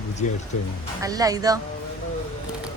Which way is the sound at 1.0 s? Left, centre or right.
Centre.